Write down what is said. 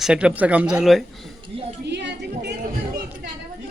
सेटअपचं काम चालू आहे.